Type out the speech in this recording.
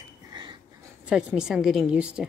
Takes me some getting used to.